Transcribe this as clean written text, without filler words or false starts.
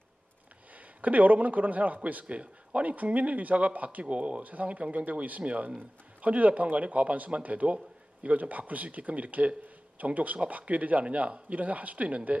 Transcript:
근데 여러분은 그런 생각을 갖고 있을 거예요. 아니, 국민의 의사가 바뀌고 세상이 변경되고 있으면 헌재재판관이 과반수만 돼도 이걸 좀 바꿀 수 있게끔 이렇게 정족수가 바뀌어야 되지 않느냐 이런 생각할 수도 있는데.